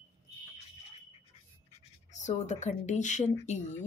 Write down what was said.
So the condition is,